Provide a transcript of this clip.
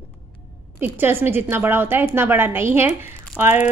Pictures में जितना बड़ा होता है इतना बड़ा नहीं है। और।